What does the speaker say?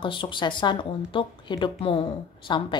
Kesuksesan untuk hidupmu sampai.